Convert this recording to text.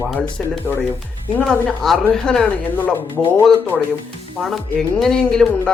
വാത്സല്യത്തോടെയും നിങ്ങൾ അതിന് അർഹനാണ് എന്നുള്ള ബോധത്തോടെയും പണം എങ്ങനെയെങ്കിലും.